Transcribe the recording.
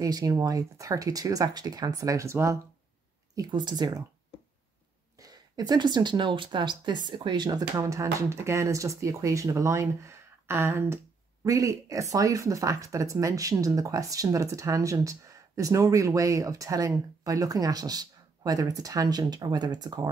18y, the 32s actually cancel out as well, equals to 0. It's interesting to note that this equation of the common tangent, again, is just the equation of a line. And really, aside from the fact that it's mentioned in the question that it's a tangent, there's no real way of telling by looking at it whether it's a tangent or whether it's a chord.